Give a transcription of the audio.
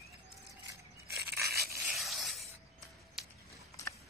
(no speech)